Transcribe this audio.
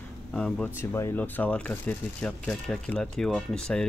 बहुत से भाई लोग सवाल करते थे कि आप क्या क्या खिलाते हो अपने।